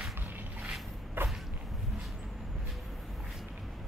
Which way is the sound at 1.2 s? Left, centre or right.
Right.